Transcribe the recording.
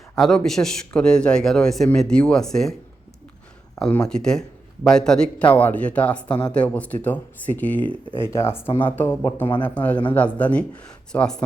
আরও বিশেষ করে জায়গা রয়েছে, মেদিউ আছে আলমাটিতে, বায়তারিক টাওয়ার যেটা আস্তানাতে অবস্থিত সিটি, এটা আস্তানা তো বর্তমানে আপনারা জানেন রাজধানী। সো আস্তানা।